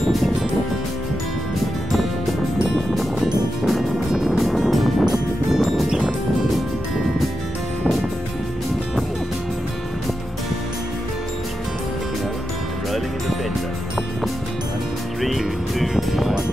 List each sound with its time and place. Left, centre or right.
4.1 s music: centre
4.6 s music: centre
5.0 s music: centre
15.2 s music: centre